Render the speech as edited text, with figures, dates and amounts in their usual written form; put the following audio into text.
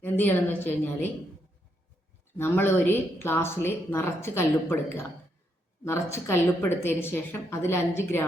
എന്ത് ചെയ്യണമെന്ന് വെച്ച് കഴിഞ്ഞാൽ, നമ്മളൊരു ഗ്ലാസ്സിൽ നിറച്ച് കല്ലുപ്പെടുക്കുക. നിറച്ച് കല്ലുപ്പെടുത്തതിന് ശേഷം അതിൽ 5 ഗ്രാം.